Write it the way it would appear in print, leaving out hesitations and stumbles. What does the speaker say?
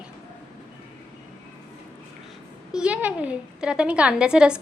ये तर आता मी कांद्याचा रस.